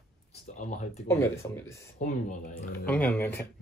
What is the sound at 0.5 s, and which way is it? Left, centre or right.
Speech, left.